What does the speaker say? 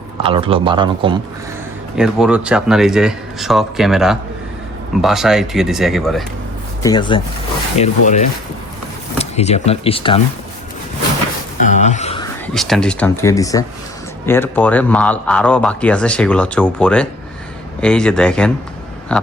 আলো টালো বাড়ানো কম। এরপর হচ্ছে আপনার এই যে সব ক্যামেরা বাসায় থুয়ে দিছে একেবারে, ঠিক আছে। এরপরে এই যে আপনার স্ট্যান্ড স্ট্যান্ড থুয়ে দিছে। এরপরে মাল আরও বাকি আছে, সেগুলো হচ্ছে উপরে। এই যে দেখেন।